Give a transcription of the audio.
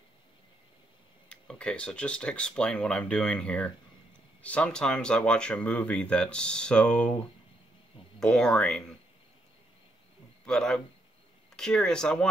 Okay, so just to explain what I'm doing here. Sometimes I watch a movie that's so boring, but I'm curious, I want